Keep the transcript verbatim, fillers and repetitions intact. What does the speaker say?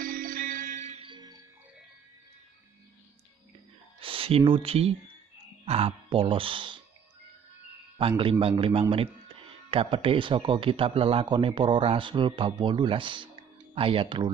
Sinuci Apolos. Panglimbang limang menit kapethik saka kitab Lelakone Para Rasul bab wolulas ayat.